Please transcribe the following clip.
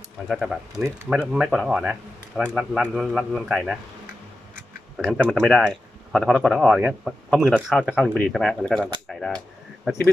มันก็จะแบบอันนี้ไม่กดหลังอ่อนนะลั่นลั่นลั่นลั่นลั่นไกนะ แต่งั้นแต่มันจะไม่ได้พอเรากดหลังอ่อนอย่างเงี้ยเพราะมือเราเข้าจะเข้าอย่างพอดีใช่ไหมมันก็จะลั่นไกได้และที่